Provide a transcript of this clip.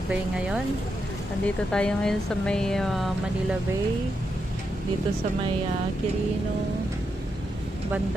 Bay ngayon. Nandito tayo ngayon sa may Manila Bay. Dito sa may Quirino banda.